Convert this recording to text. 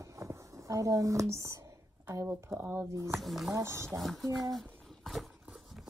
Items. I will put all of these in the mesh down here.